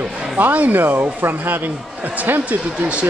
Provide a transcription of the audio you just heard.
I know from having attempted to do